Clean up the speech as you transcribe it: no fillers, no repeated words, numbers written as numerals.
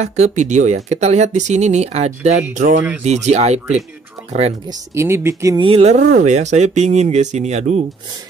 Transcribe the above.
Ke video ya. Kita lihat di sini nih ada drone DJI Flip. Keren guys. Ini bikin ngiler ya. Saya pingin guys ini. Aduh.